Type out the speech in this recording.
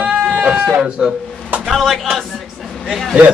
Upstairs. Kind of like us. Yes.